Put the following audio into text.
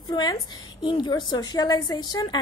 Influence in your socialization.